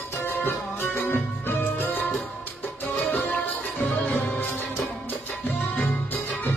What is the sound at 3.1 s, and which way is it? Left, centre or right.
Music, left.